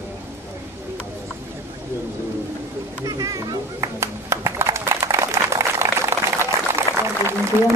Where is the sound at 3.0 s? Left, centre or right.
Right.